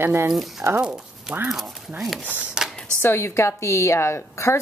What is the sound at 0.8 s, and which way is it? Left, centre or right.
Speech, centre.